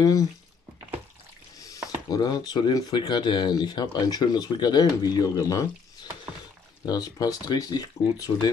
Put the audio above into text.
Oder zu den Frikadellen. Ich habe ein schönes Frikadellenvideo gemacht. Das passt richtig gut zu den